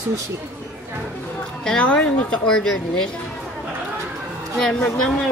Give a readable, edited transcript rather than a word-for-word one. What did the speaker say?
Sushi. Tanawa mo sa order list. Meron na.